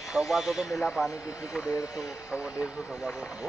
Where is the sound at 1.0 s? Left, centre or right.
Left.